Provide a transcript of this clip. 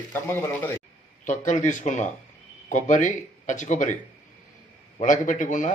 కమ్మగా భలే ఉంటుంది. తొక్కలు తీసుకున్న కొబ్బరి, పచ్చి కొబ్బరి ఉడకబెట్టుకున్న.